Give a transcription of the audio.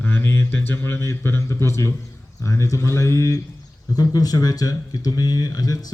आणि त्यांच्यामुळे मी इथपर्यंत पोहोचलो. आणि तुम्हालाही खूप खूप शुभेच्छा की तुम्ही असेच.